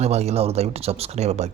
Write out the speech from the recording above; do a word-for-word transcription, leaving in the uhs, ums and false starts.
ಆಗಿಲ್ಲ ಅವರು ದಯವಿಟ್ಟು ಸಬ್ಸ್ಕ್ರೈಬ್ ಆಗಿ.